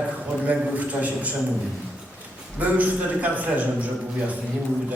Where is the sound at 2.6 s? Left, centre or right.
Right.